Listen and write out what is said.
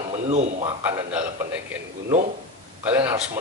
Menu makanan dalam pendakian gunung, kalian harus.